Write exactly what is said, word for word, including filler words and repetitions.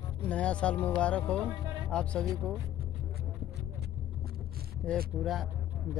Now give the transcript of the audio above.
नया साल मुबारक हो आप सभी को। ये पूरा।